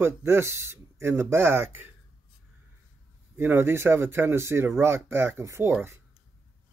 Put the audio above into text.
Put this in the back, you know, these have a tendency to rock back and forth.